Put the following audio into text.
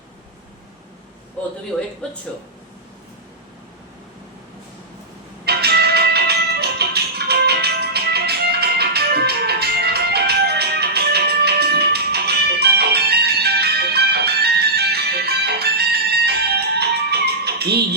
ও, তুমি ওয়েট করছো? কি?